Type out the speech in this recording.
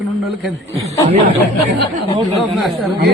ఉండాలి.